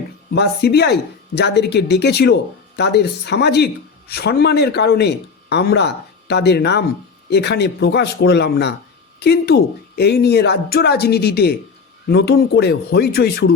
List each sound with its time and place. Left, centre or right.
0.3 s a man's voice: left